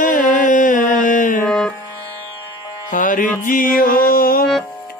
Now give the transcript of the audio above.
ہر جیو۔